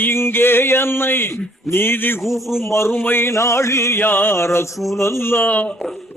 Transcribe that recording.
இங்கே என்னை நீதி கூறும் மறுமை நாளில் யா ரசூலல்லாஹ்.